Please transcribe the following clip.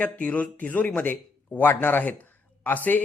तिजोरीमध्ये वाढणार आहेत, असे.